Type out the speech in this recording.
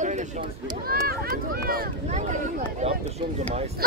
Keine Chance. Da habt ihr schon gemeistert.